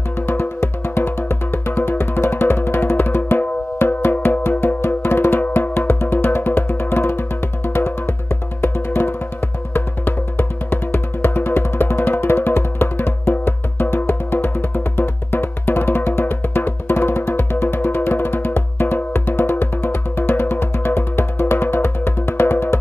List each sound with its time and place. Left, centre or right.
0.3 s music: left